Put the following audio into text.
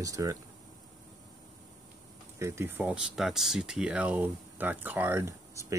To it. Okay, defaults.ctl.card space.